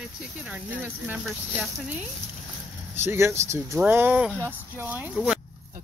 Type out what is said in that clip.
Ticket, our newest member, Stephanie. She gets to draw. Just joined.